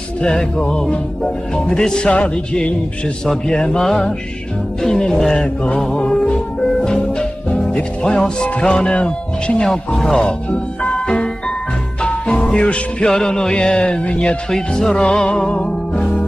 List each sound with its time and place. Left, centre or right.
0.2 s music: centre
2.0 s speech: left
3.3 s music: centre
4.8 s music: centre
9.7 s music: centre
12.0 s music: left
13.0 s music: centre
13.5 s speech: left
14.5 s music: centre